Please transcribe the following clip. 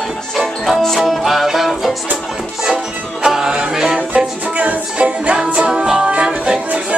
Got so high that I lost my place. I'm in Because been down so long, everything.